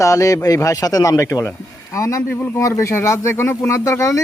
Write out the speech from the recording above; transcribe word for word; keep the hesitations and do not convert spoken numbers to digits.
তাহলে এই ভাইয়ের সাথে নামটা একটু বলেন। আমার নাম বিপুল কুমার বিশ্বাস। রাত যে কোনো পুনার দরকার হলে।